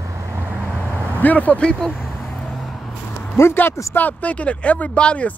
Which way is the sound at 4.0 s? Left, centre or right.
Left.